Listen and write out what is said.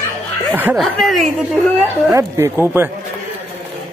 अरे बेवकूफ है।